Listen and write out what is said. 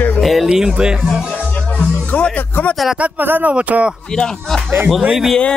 El Impe. ¿Cómo te la estás pasando, Bocho? Mira, pues muy bien.